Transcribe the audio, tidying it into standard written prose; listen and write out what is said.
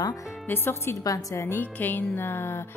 Les sorties de bain تاني كاين.